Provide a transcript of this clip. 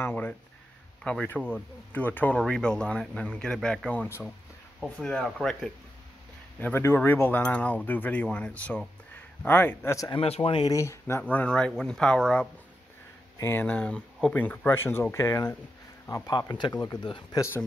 On with it. Probably do a total rebuild on it and then get it back going. So hopefully that'll correct it. And if I do a rebuild on it, I'll do video on it. So, all right, that's MS180, not running right, wouldn't power up, and hoping compression's okay on it. I'll pop and take a look at the piston.